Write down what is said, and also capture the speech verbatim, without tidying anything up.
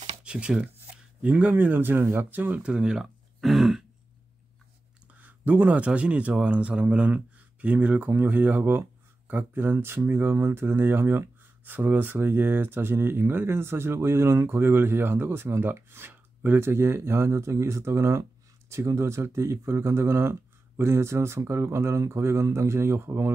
십칠. 인간미 넘치는 약점을 드러내라. 누구나 자신이 좋아하는 사람과는 비밀을 공유해야 하고 각별한 친밀감을 드러내야 하며 서로가 서로에게 자신이 인간이라는 사실을 보여주는 고백을 해야 한다고 생각한다. 어릴 적에 야한 요청이 있었다거나 지금도 절대 이빨을 간다거나 어린애처럼 손가락을 빤다는 고백은 당신에게 호감을